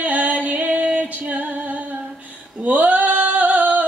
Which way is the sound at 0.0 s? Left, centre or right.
Right.